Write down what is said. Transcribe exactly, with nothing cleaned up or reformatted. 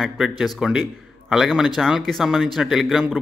Activate చేసుకోండి. అలాగే మన ఛానల్కి సంబంధించిన టెలిగ్రామ్ గ్రూప్.